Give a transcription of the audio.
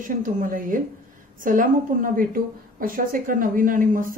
तुम्हाला येईल. चला मग पुन्हा भेटू अशाच एका नवीन आणि मस्त.